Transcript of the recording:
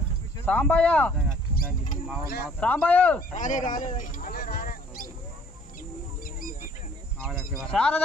Sambaiah, Sambaiah, Sharada.